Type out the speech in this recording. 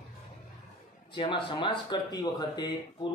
જેમાં સમાસ કરતી વખતે પૂર્વ.